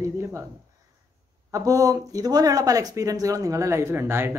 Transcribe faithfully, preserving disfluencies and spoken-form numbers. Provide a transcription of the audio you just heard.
രീതിയിൽ പറഞ്ഞു. അപ്പോൾ ഇതുപോലെയുള്ള പല എക്സ്പീരിയൻസുകളും നിങ്ങളുടെ ലൈഫിൽ ഉണ്ടായിട്ടുണ്ട്.